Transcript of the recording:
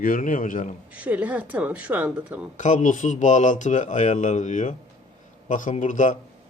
Görünüyor mu canım? Şöyle, ha tamam, şu anda tamam. Kablosuz bağlantı ve ayarları diyor. Bakın burada.